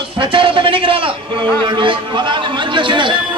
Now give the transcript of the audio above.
ప్రచారం వెనక్కి రాలా. ఉన్నాడు. పదాన్ని మంచి.